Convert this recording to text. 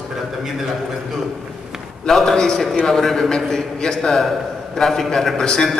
Pero también de la juventud. La otra iniciativa brevemente, y esta gráfica representa